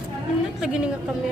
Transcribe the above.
Ingat lagi ni nga kami.